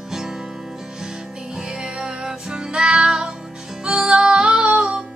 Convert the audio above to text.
A year from now, we'll all